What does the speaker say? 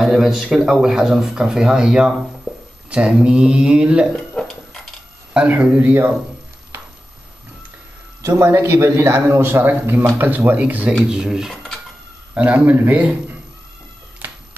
بهذا الشكل. أول حاجة نفكر فيها هي تعميل الحدودية. ثم هنا كيبان لي العامل المشترك كما قلت هو x زائد 2، غنعمل به.